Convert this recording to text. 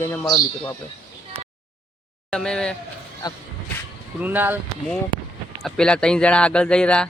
જઈને મળો મિત્રો આપણે. અમે આ કૃણાલ, હું, આ પેલા ત્રણ જણા આગળ જઈ રહ્યા.